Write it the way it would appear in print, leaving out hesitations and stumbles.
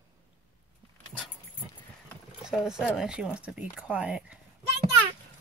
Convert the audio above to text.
So suddenly she wants to be quiet.